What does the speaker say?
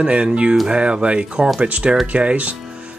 And you have a carpet staircase.